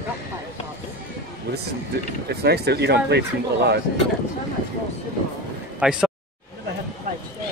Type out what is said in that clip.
Well, it's nice to eat on plates a lot. I saw.